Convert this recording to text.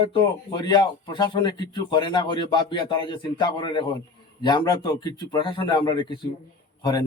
তো করিয়া প্রশাসনে কিচ্ছু করে না করিয়া ভাবিয়া তারা যে চিন্তা করে এখন যে আমরা তো কিচ্ছু প্রশাসনে আমরা কিছু করে না।